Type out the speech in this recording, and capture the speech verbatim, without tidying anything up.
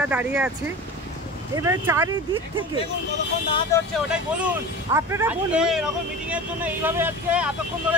দাঁড়িয়ে আছে। এবার চারিদিক থেকে ওটাই বলুন, আপনারা বলুন। এরকম মিটিং এর জন্য এইভাবে আজকে এতক্ষণ ধরে।